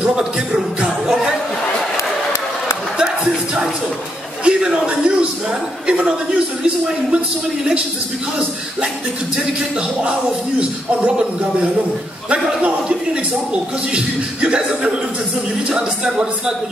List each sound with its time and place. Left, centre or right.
0.0 s music: centre
4.5 s a sound: centre
5.9 s chuckle: centre
12.3 s a man's voice: centre